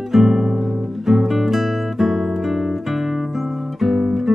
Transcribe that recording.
(no speech)